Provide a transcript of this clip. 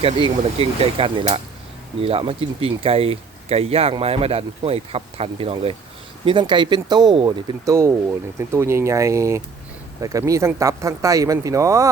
กันเอง บ่ต้องเกรงใจกันนี่ละ นี่ละ มากินปิ้งไก่ ไก่ย่างไม้มะดันห้วยทับทันพี่น้องเอ้ย มีทั้งไก่เป็นโต นี่เป็นโต นี่เป็นโตใหญ่ๆ แล้วก็มีทั้งตับทั้งไตมันพี่น้อ